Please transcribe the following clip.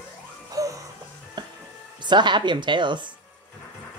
I'm so happy I'm Tails.